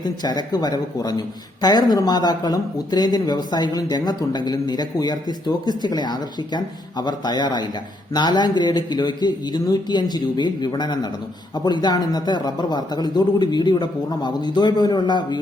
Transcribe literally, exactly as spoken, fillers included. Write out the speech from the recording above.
ചരക്ക് വരവ് കുറഞ്ഞു. ടയർ നിർമ്മാതാക്കളും ഉത്തരേന്ത്യൻ വ്യവസായികളും രംഗത്തുണ്ടെങ്കിലും നിരക്ക് ഉയർത്തി സ്റ്റോക്കിസ്റ്റുകളെ ആകർഷിക്കാൻ അവർ തയ്യാറായില്ല. നാലാം ഗ്രേഡ് കിലോയ്ക്ക് ഇരുന്നൂറ്റിയഞ്ച് രൂപയിൽ വിപണനം നടന്നു. അപ്പോൾ ഇതാണ് ഇന്നത്തെ റബ്ബർ വാർത്തകൾ. ഇതോടുകൂടി വീഡിയോ ഇവിടെ പൂർണ്ണമാകുന്നു. ഇതേപോലെയുള്ള.